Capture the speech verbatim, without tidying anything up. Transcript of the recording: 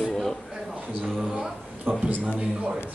За това признание.